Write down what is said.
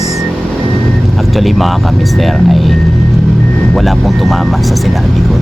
Actually mga kamister ay wala pong tumama sa sinabi ko.